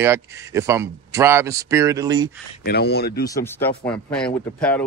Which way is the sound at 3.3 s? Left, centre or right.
Centre.